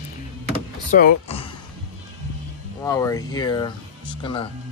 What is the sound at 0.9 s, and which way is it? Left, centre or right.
Speech, centre.